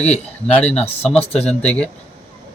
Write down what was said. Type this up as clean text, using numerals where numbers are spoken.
ನಾಡಿನ ಸಮಸ್ತ ಜನತೆಗೆ.